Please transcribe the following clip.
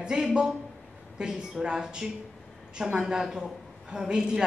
Gazebo per ristorarci, ci ha mandato ventilatori.